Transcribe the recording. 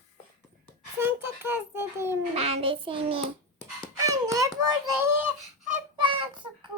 Seni çok özledim. Ben de seni. Anne, burayı hep ben.